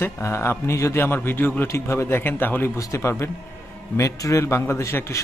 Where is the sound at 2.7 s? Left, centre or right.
Left.